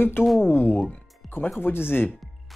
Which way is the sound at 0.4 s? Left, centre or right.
Left.